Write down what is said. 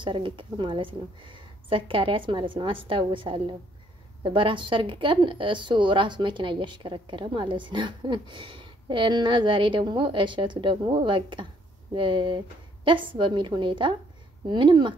ሰርግ ቀን ማለት ነው። ዘካሪያስ ማለት ነው አስታውሳለሁ። በራሱ ሰርግ ቀን እሱ ራሱ መኪና እያሽከረከረ ማለት ነው። እና ዛሬ ደግሞ እሸቱ ደግሞ በቃ ደስ በሚል ሁኔታ ምንም።